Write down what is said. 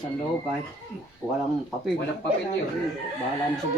Sa loob kahit walang papel. Walang papel yun. Bahala na sa.